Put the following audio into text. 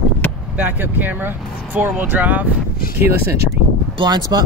Backup camera, four-wheel drive, keyless entry, blind spot.